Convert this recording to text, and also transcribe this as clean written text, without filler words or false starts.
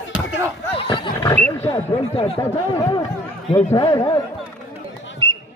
Well shot, well shot, well shot.